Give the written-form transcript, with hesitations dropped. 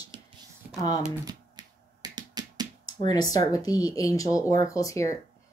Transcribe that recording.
We're going to start with the angel oracles here.